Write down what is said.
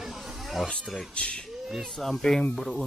Ostrich. Di samping.